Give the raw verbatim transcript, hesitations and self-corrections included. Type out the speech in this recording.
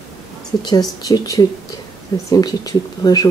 Сейчас чуть-чуть, совсем чуть-чуть положу.